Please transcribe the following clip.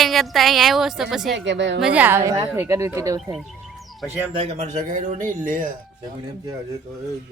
કરતા અહીં આવ્યો તો પછી કે ભાઈ મજા આવે. ભાખરી કરવી હતી એવું થાય. પછી એમ થાય કે મારે જગાડ્યો નહીં લે. જમીન એમ કે હજી તો.